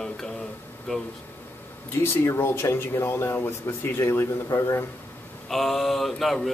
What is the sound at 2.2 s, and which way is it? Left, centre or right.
Speech, left.